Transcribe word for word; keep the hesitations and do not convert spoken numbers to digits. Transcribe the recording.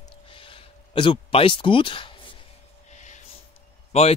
Also beißt gut. War